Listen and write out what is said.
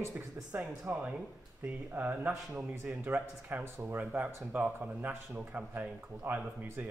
Because at the same time, the National Museum Directors Council were about to embark on a national campaign called I Love Museums.